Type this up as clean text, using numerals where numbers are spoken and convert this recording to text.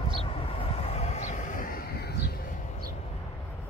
(no speech)